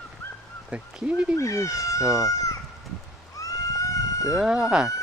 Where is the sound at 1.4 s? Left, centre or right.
Left.